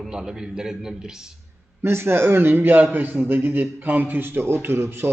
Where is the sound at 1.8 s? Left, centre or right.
Right.